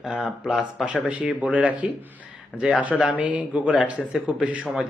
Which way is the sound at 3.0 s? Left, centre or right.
Right.